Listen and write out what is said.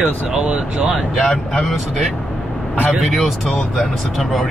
All of July. Yeah, I haven't missed a day. I have videos till the end of September already.